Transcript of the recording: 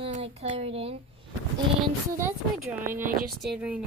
I like color it in. And so that's my drawing I just did right now.